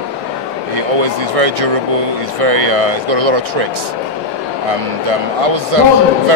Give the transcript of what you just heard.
He always is very durable. He's got a lot of tricks. And I was very